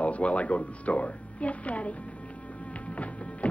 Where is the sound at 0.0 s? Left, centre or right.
Left.